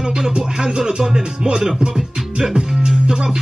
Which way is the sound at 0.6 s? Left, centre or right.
Right.